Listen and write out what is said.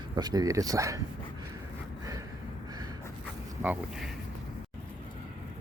Аж не верится. Огонь.